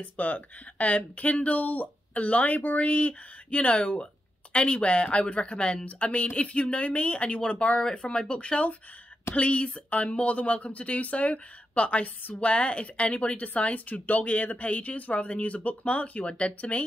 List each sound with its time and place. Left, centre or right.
0.0 s speech: left
13.7 s speech: left